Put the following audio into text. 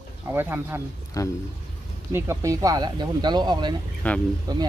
เอาไว้ทำพันธุ์ ครับ นี่ก็ปีกว่าแล้ว เดี๋ยวผมจะโละออกเลยเนี่ย ครับ ตัวเมีย